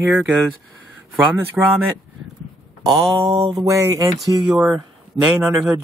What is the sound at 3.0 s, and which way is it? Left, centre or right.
Mantra, right.